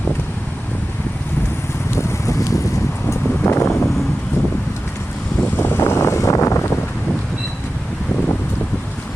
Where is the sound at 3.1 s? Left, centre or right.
Left.